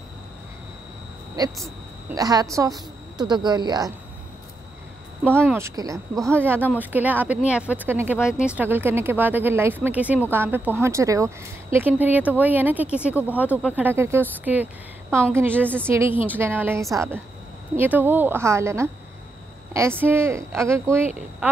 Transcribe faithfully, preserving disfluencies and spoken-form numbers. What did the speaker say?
It's hats off to the girl यार। बहुत मुश्किल है, बहुत ज़्यादा मुश्किल है। आप इतनी एफर्ट्स करने के बाद, इतनी स्ट्रगल करने के बाद अगर लाइफ में किसी मुकाम पे पहुंच रहे हो, लेकिन फिर ये तो वही है ना कि किसी को बहुत ऊपर खड़ा करके उसके पाँव के नीचे से सीढ़ी खींच लेने वाला हिसाब है। ये तो वो हाल है ना। ऐसे अगर कोई आप।